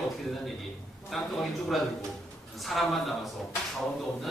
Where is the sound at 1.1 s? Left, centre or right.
Centre.